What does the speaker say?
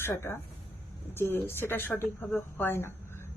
যে সেটা সঠিকভাবে হয় না।